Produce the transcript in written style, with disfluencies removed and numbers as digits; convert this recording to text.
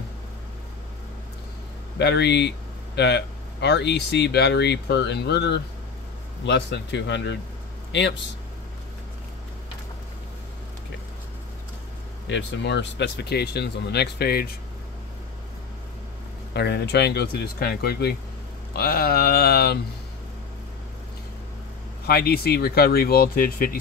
Battery, REC battery per inverter, less than 200 amps. Okay. We have some more specifications on the next page. All right, I'm gonna try and go through this kind of quickly. High DC recovery voltage, 50